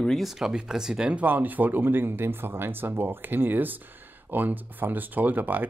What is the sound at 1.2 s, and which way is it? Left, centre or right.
Speech, right.